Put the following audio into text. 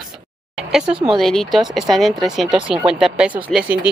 Estos modelitos están en 350 pesos. Les indico.